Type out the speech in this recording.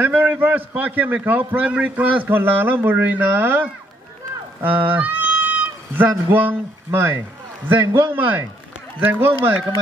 Memory verse pakhiammei khou primary class khou laaloumei ruina, Zanguangmei, Zaengguangmei, Zaengguangmei kamei.